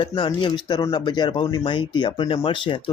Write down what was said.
ગુજરાતના અન્ય વિસ્તારોના બજાર ભાવની માહિતી આપણને મળશે તો.